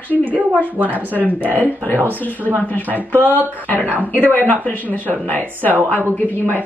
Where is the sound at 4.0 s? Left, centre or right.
Left.